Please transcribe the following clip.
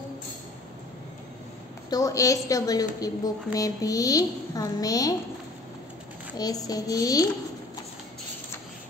तो SW की book में भी हमें ऐसे ही।